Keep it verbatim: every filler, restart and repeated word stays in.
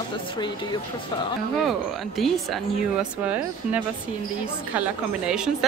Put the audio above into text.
Of the three do you prefer? Oh, and these are new as well. I've never seen these color combinations.